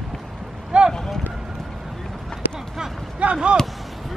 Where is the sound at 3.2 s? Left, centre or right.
Right.